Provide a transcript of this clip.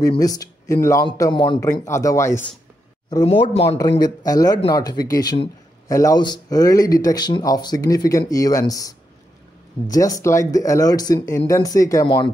Be missed in long-term monitoring otherwise. Remote monitoring with alert notification allows early detection of significant events, just like the alerts in intensive care monitoring.